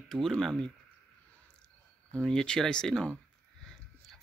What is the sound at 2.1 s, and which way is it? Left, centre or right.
Speech, centre.